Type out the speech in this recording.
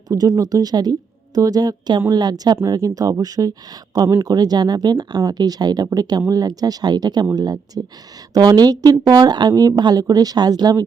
পুজোর নতুন শাড়ি। তো যাই হোক, কেমন লাগছে আপনারা কিন্তু অবশ্যই কমেন্ট করে জানাবেন আমাকে এই শাড়িটা পরে কেমন লাগছে আর শাড়িটা কেমন লাগছে। তো অনেক দিন পর আমি ভালো করে সাজলাম।